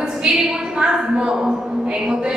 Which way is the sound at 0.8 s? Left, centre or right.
Centre.